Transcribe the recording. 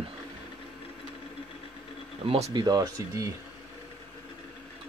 It must be the RCD.